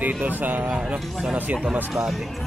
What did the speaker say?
Dito sa ano, San Jacinto, Masbate.